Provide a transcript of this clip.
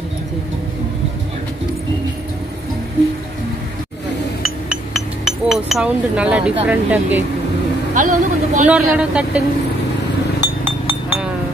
ஓ, sound நல்லா டிஃப்ரெண்ட்டாக கேட்குது. அது வந்து கொஞ்சம் இன்னொரு தடவை தட்டுங்க.